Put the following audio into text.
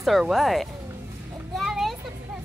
Or what? That is a